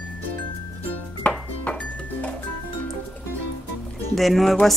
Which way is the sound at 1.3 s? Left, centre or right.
Left.